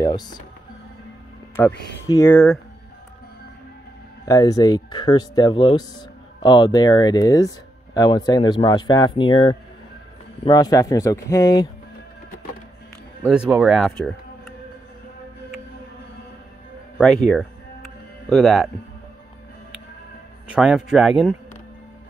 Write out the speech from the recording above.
Up here, that is a Cursed Devlos. Oh, there it is. One second, there's Mirage Fafnir. Mirage Fafnir is okay. But this is what we're after. Right here. Look at that. Triumph Dragon.